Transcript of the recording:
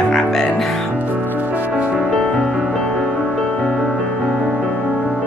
Happen.